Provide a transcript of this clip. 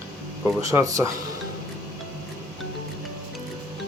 Повышаться.